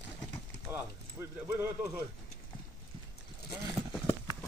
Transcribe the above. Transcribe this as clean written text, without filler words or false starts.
Olha lá, boi todos hoje.